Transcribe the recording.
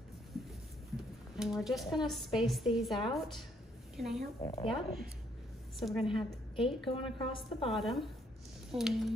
And we're just gonna space these out. Can I help? Yeah. So we're gonna have 8 going across the bottom.